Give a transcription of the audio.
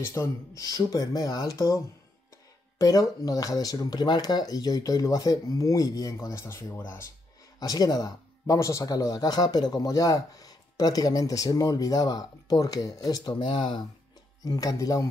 Listón súper mega alto, pero no deja de ser un Primarca y Joytoy lo hace muy bien con estas figuras. Así que nada, vamos a sacarlo de la caja, pero como ya prácticamente se me olvidaba porque esto me ha encandilado un